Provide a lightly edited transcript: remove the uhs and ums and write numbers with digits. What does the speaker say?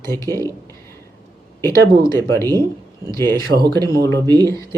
থেকে এটা বলতে পারি যে সহকারী মৌলভীতে।